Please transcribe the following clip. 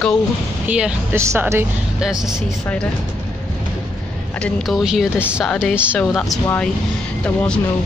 Go here this Saturday. There's the Seasider. I didn't go here this Saturday, so that's why there was no